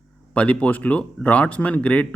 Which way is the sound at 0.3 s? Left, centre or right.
Centre.